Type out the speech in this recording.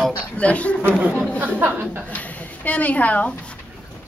Anyhow.